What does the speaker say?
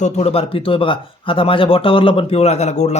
तो थोडंफार पितोय बघा. आता माझ्या बोटावरला पण पिवळा, त्याला गोड.